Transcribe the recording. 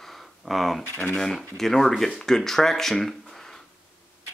And then in order to get good traction,